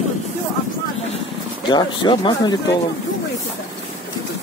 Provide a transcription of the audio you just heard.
Все обмазано. Да, все обмазано литолом. Думаете-то?